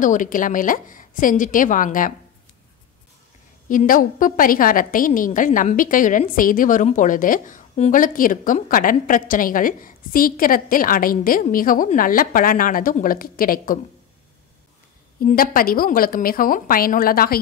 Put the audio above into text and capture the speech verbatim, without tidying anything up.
ஒரு கிழமையில் செஞ்சுட்டே வாங்க. இந்த உப்பு பரிகாரத்தை நீங்கள் நம்பிக்கையுடன் செய்து வரும் பொழுது உங்களுக்கு இருக்கும் கடன் பிரச்சனைகள் சீக்கிரத்தில் அடைந்து மிகவும் நல்ல பலனானது உங்களுக்கு கிடைக்கும். இந்த பதிவு உங்களுக்கு மிகவும் பயனுள்ளதாக.